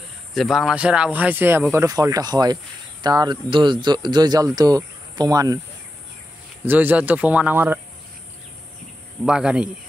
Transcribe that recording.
যে বাংলাদেশের আবহাওয়ায় যে অ্যাভোকাডো ফলটা হয় তার জয়জন্ত প্রমাণ আমার বাগানেই।